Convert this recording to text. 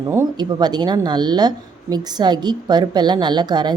இப்போ பார்த்திங்கன்னா நல்லா மிக்ஸ் ஆகி பருப்பெல்லாம் நல்லா.